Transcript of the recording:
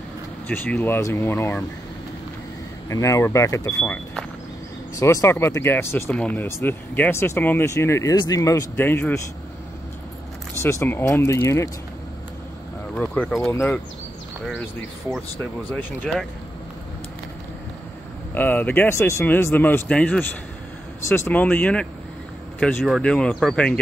Just utilizing one arm. And now we're back at the front. So let's talk about the gas system on this. The gas system on this unit is the most dangerous system on the unit. Real quick, I will note, there's the fourth stabilization jack. The gas system is the most dangerous system on the unit because you are dealing with propane